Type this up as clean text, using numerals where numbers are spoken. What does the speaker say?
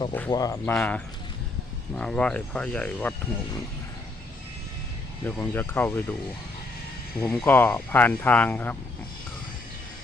ก็บอกว่ามา ไหว้พระใหญ่วัดหงส์ เดี๋ยวผมจะเข้าไปดู ผมก็ผ่านทางครับ